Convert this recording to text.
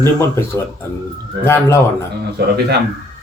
นิมนต์ไปสวดอันงานเล่านะ สวดอภิธรรม